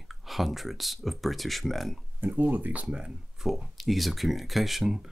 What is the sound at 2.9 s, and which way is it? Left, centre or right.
Speech, centre.